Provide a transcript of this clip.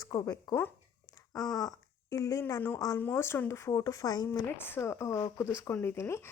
ಕುದಿಸ್ಕೋಬೇಕು. ಇಲ್ಲಿ ನಾನು ಆಲ್ಮೋಸ್ಟ್ ಒಂದು 4 to 5 minutes ಕುದಿಸ್ಕೊಂಡಿದ್ದೀನಿ.